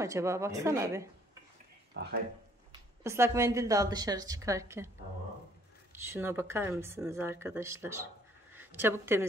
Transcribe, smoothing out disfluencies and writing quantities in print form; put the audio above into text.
Acaba baksana bir. Bakayım. Islak mendil de al dışarı çıkarken. Tamam. Şuna bakar mısınız arkadaşlar? Çabuk temiz.